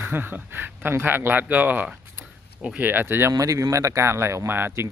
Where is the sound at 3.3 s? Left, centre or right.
Right.